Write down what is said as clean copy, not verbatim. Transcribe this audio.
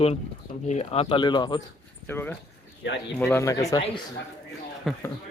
आम्ही आत आलेलो आहोत. हे बघा मुलांना कसं.